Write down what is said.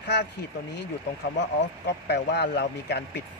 ถ้าขีดตัวนี้อยู่ตรงคำว่า off ก็แปลว่าเรามีการปิด